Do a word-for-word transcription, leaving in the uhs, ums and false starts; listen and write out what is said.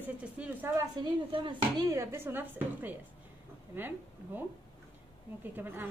ست سنين وسبع سنين وثمان سنين يلبسوا نفس القياس. تمام اهو. ممكن كمان اعمل.